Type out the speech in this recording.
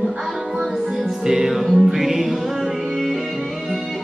Still pretty.